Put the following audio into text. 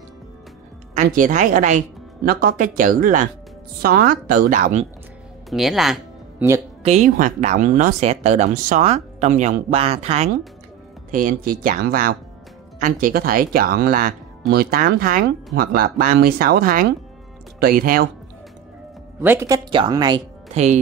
Anh chị thấy ở đây nó có cái chữ là xóa tự động, nghĩa là nhật ký hoạt động nó sẽ tự động xóa trong vòng 3 tháng. Thì anh chị chạm vào, anh chị có thể chọn là 18 tháng hoặc là 36 tháng, tùy theo. Với cái cách chọn này thì